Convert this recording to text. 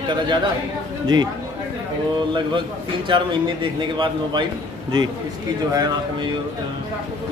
ज़्यादा जी। और लगभग 3-4 महीने देखने के बाद मोबाइल जी इसकी जो है आंख में।